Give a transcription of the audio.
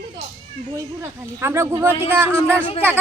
আমরা গোবর থেকে আমরা টাকা।